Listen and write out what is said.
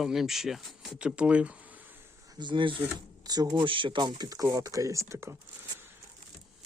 Ним ще утеплив. Знизу цього ще там підкладка є така.